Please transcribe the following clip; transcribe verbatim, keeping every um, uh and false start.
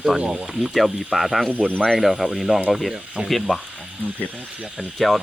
ตอนนี้มีแจวบีป่าทางอุบลมาอีกแล้วครับอันนี้น้องเขาเฮ็ดน้องเพชรบ่น้องเพชรอันนี้แจว